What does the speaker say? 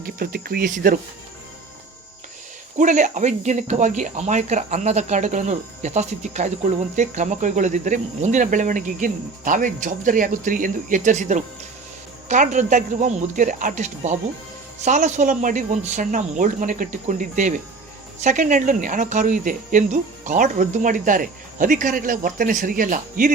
ಪ್ರತಿಕ್ರಿಯಿಸಿದರು. ಕೂಡಲೇ ಅವೈಜ್ಞಾನಿಕವಾಗಿ ಅಮಾಯಕರ ಅನ್ನದ ಕಾರ್ಡುಗಳನ್ನು ಯಥಾಸ್ಥಿತಿ ಕಾಯ್ದುಕೊಳ್ಳುವಂತೆ ಕ್ರಮ ಕೈಗೊಳ್ಳದಿದ್ದರೆ ಮುಂದಿನ ಬೆಳವಣಿಗೆಗೆ ತಾವೇ ಜವಾಬ್ದಾರಿಯಾಗುತ್ತೀರಿ ಎಂದು ಎಚ್ಚರಿಸಿದರು. ಕಾರ್ಡ್ ರದ್ದಾಗಿರುವ ಮುದ್ಗೆರೆ ಆರ್ಟಿಸ್ಟ್ ಬಾಬು, ಸಾಲ ಸೋಲ ಮಾಡಿ ಒಂದು ಸಣ್ಣ ಮೋಲ್ಡ್ ಮನೆ ಕಟ್ಟಿಕೊಂಡಿದ್ದೇವೆ. Second hand nano car ಇದೆ ಎಂದು ಕಾರ್ಡ್ ರದ್ದು ಮಾಡಿದ್ದಾರೆ. ಅಧಿಕಾರಿಗಳ ವರ್ತನೆ ಸರಿಯಲ್ಲ. ಈ.